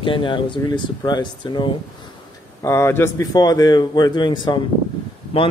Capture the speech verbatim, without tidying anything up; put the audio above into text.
Kenya. I was really surprised to know. Uh, just before they were doing some.